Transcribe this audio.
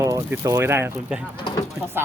ติดต่อได้นะสนใจ